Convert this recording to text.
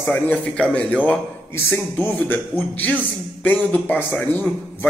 Passarinho a ficar melhor e, sem dúvida, o desempenho do passarinho vai